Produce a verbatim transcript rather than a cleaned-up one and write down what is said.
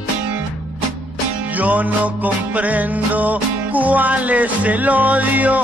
Yo no comprendo cuál es el odio.